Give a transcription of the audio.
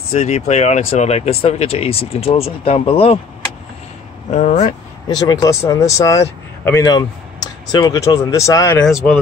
CD player, Onyx, and all that good stuff. You got your AC controls right down below. All right, instrument cluster on this side. I mean, servo controls on this side as well.